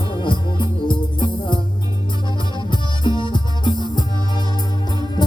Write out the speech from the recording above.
มนอยู่เหนียวนั้น